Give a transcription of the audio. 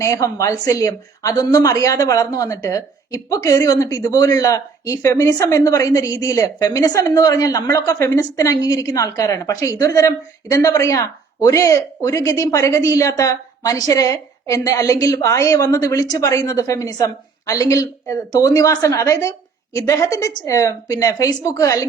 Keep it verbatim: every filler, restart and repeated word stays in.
സ്നേഹം, വാത്സല്യം അതൊന്നും അറിയാതെ വളർന്നു വന്നിട്ട് ഇപ്പൊ കയറി വന്നിട്ട് ഇതുപോലുള്ള ഈ ഫെമിനിസം എന്ന് പറയുന്ന രീതിയിൽ, ഫെമിനിസം എന്ന് പറഞ്ഞാൽ നമ്മളൊക്കെ ഫെമിനിസത്തിനെ അംഗീകരിക്കുന്ന ആൾക്കാരാണ്. പക്ഷെ ഇതൊരു തരം ഇതെന്താ പറയാ, ഒരു ഒരു ഗതിയും പരഗതിയില്ലാത്ത മനുഷ്യരെ എന്ന്, അല്ലെങ്കിൽ വായെ വന്നത് വിളിച്ചു പറയുന്നത് ഫെമിനിസം, അല്ലെങ്കിൽ തോന്നിവാസങ്ങൾ, അതായത് ഇദ്ദേഹത്തിന്റെ പിന്നെ ഫേസ്ബുക്ക് അല്ലെങ്കിൽ.